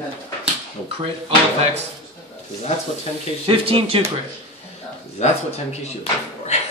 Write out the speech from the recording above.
No. Crit, all effects. That's what 10k shields 15 2 crit. That's what 10k shields are for.